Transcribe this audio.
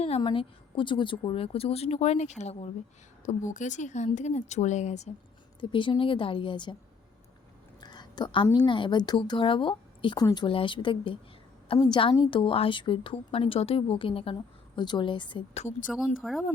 না মানে কুচু কুচু করবে, কুচু কুচু করে না খেলা করবে। তো বকেছে, এখান থেকে না চলে গেছে, তো পেছনে গিয়ে দাঁড়িয়ে আছে। তো আমি না এবার ধূপ ধরাবো, এক্ষুনি চলে আসবে দেখবে। আমি জানি তো ও আসবে, ধূপ মানে যতই বকি না কেন ও চলে এসছে। ধূপ যখন ধরাবো।